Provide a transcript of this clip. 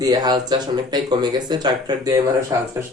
দিয়ে হাল চাষ অনেকটাই কমে গেছে, ট্রাক্টর দিয়ে মানুষ হাল চাষ।